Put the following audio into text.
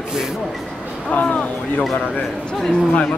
系の色柄で、そうですね。はい。